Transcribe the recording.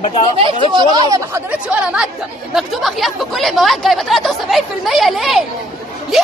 زميلتي ورايا ما حضرتش ولا مادة، مكتوبة غياب في كل المواد، جايبه 73% ليه؟ ليه؟